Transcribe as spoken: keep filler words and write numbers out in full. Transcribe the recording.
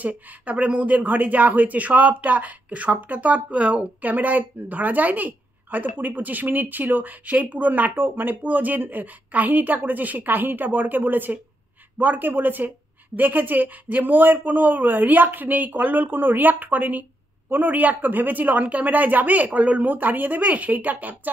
তারপরে মৌদের ঘরে যা হয়েছে সবটা সবটা তো আর ক্যামেরায় ধরা যায়নি, হয়তো কুড়ি পঁচিশ মিনিট ছিল। সেই পুরো নাটক মানে পুরো যে কাহিনিটা করেছে সেই কাহিনিটা বরকে বলেছে, বরকে বলেছে, দেখেছে যে মৌয়ের কোনো রিয়াক্ট নেই, কল্লোল কোনো রিয়াক্ট করেনি, কোনো রিয়াক্ট, ভেবেছিল অন ক্যামেরায় যাবে, কল্লোল মৌ তাড়িয়ে দেবে, সেইটা ক্যাপচার।